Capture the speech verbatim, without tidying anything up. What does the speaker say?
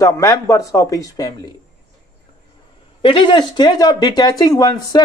The members of his family. It is a stage of detaching oneself.